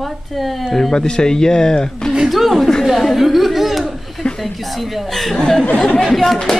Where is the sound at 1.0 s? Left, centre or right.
Centre.